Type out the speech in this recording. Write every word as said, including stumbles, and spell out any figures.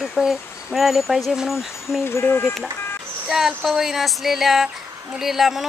रुपये मिळाले पाहिजे म्हणून मी व्हिडिओ घेतला. त्या अल्पवयीन असलेल्या मुलीला म्हणून.